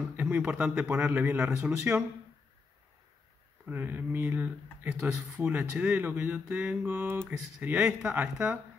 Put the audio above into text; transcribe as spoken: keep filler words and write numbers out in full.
Es muy importante ponerle bien la resolución. Poner mil, esto es Full H D lo que yo tengo, que sería esta, ahí está.